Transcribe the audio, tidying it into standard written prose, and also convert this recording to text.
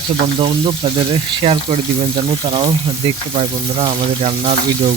বন্ধু বান্ধব তাদের শেয়ার করে দিবেন যেন তারাও দেখতে পায় বন্ধুরা আমাদের রান্নার ভিডিও।